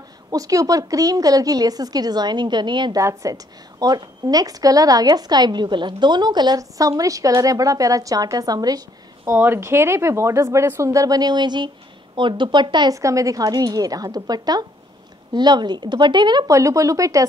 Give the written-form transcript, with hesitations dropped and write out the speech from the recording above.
उसके ऊपर cream colour की लेसेस की डिजाइनिंग करनी है, that's it. और नेक्स्ट कलर आ गया sky blue colour. दोनों कलर समरिश कलर है, बड़ा प्यारा चार्ट है समरिश। और घेरे पे बॉर्डर्स बड़े सुंदर बने हुए हैं जी। और दुपट्टा इसका मैं दिखा रही हूँ, ये रहा दुपट्टा, लवली। दुपट्टे में ना पल्लू पल्लू पे।